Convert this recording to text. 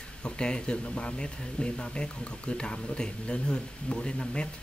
Cọc tre thì thường nó 3 m đến 3 m, còn cọc cư tràm thì có thể lớn hơn 4 đến 5 m.